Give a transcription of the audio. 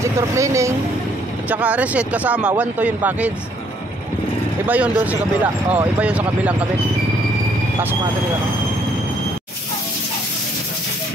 Injector cleaning, at saka reset kasama, 1-2 yung package. Iba yun doon sa kabila. Oh, iba yun sa kabilang kabit. Pasok natin yun.